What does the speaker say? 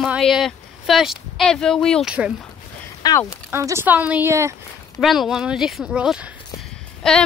My first ever wheel trim. Ow! I've just found the Renault one on a different road.